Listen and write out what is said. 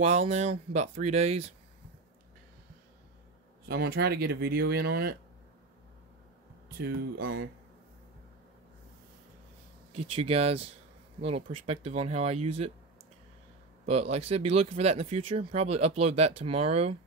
While now, about 3 days. So I'm going to try to get a video in on it to get you guys a little perspective on how I use it. But like I said, be looking for that in the future. Probably upload that tomorrow.